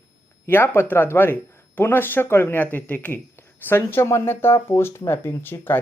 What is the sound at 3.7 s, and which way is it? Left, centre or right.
Speech, left.